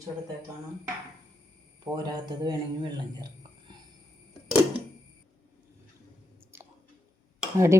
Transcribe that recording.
കൊടുത്തേക്കാണ്. പോരാത്തത് വേണമെങ്കിൽ വെള്ളം ചേർക്കാം. അടി.